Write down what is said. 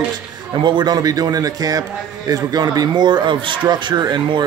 And what we're going to be doing in the camp is we're going to be more of structure and more